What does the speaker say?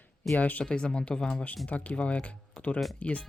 Ja jeszcze tutaj zamontowałem właśnie taki wałek, który jest